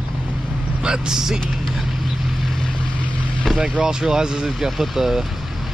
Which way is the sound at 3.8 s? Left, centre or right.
Right.